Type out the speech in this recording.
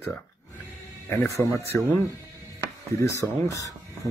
Eine Formation, die die Songs von